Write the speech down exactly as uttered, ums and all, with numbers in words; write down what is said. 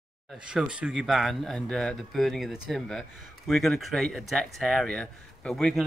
Shou Sugi Ban and uh, the burning of the timber, we're going to create a decked area, but we're going